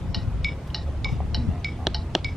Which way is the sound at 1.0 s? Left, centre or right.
Centre.